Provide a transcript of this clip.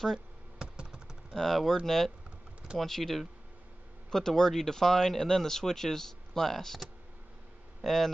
WordNet wants you to put the word you define and then the switches last. And